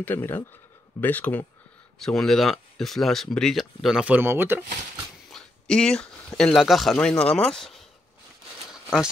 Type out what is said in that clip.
Mirad, ¿veis cómo según le da el flash brilla de una forma u otra? Y en la caja no hay nada más.